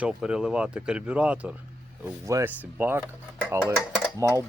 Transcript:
Почав переливати карбюратор, весь бак, але мав.